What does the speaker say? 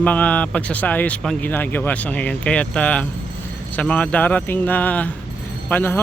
Mga pagsasaayos pang ginagawa sa ngayon. Kaya sa mga darating na panahon.